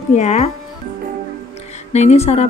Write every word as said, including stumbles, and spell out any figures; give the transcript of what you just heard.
Ya. Nah, ini sarapan.